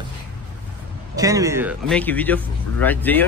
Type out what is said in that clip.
Can we make a video right there?